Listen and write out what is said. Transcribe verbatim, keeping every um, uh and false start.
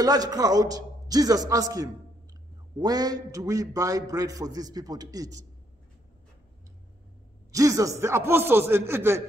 Large crowd, Jesus asked him, "Where do we buy bread for these people to eat?" Jesus, the apostles and the,